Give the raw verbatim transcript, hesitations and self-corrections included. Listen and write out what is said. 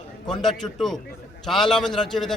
కొండ చుట్టూ చాలామంది నడిచే విధంగా.